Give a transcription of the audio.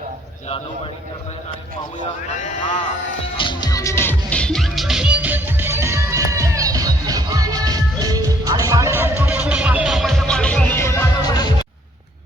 Jadhav batting करतायत आणि पाहूया. हा.